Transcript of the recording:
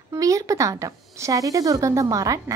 വിയർപ്പ് നാറ്റം, ശരീര ദുർഗന്ധം മാറാൻ.